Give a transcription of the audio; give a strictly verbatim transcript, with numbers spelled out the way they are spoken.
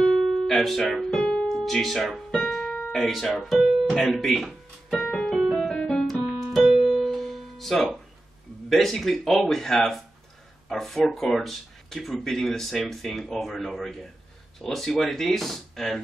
F sharp, G sharp, A sharp, and B. So basically all we have are four chords, keep repeating the same thing over and over again. So let's see what it is and